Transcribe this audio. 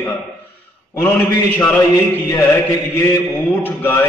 उन्होंने भी इशारा यही किया है कि ये ऊँट, गाय।